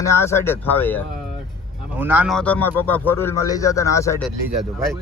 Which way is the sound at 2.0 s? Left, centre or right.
Centre.